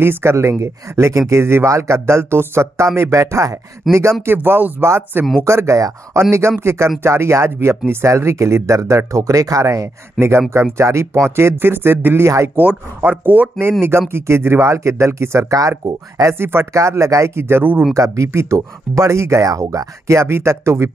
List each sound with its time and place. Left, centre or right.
0.0 s speech: right
10.1 s speech: right
13.6 s speech: right
15.8 s speech: right
16.3 s speech: right
16.7 s speech: right
17.9 s speech: right
20.1 s speech: right